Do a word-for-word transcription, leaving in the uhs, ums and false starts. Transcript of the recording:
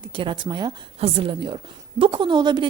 Yaratmaya hazırlanıyor. Bu konu olabilecek.